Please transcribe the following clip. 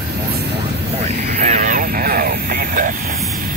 1.0, no defect.